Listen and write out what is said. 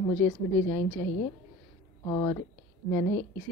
मुझे इसमें डिज़ाइन चाहिए और मैंने इसी।